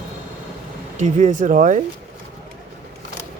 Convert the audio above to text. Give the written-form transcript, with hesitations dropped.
টিভিএসের হয়।